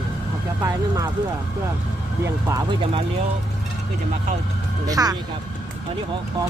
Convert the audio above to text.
ออกจากป้ายนั้นมาเพื่อเบี่ยงขวาเพื่อจะมาเลี้ยวเพื่อจะมาเข้าเลนนี้ครับตอนนี้พอ